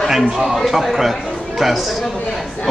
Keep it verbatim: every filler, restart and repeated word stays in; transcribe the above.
And top class.